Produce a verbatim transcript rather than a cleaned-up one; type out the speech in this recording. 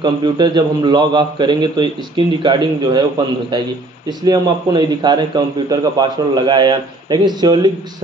Computer जब हम log of करेंगे तो स्क्रीन रिकॉर्डिंग जो है वो बंद हो जाएगी, इसलिए हम आपको नहीं दिखा रहे हैं कंप्यूटर का पासवर्ड लगा है या, लेकिन श्योरली।